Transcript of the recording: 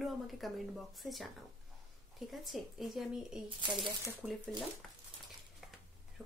আমাকে কমেন্ট বক্সে জানাও, ঠিক আছে? এই যে আমি এই ক্যারি ব্যাগটা খুলে ফেললাম।